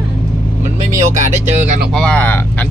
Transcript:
มันไม่มีโอกาสได้เจอกันหรอกเพราะว่าการ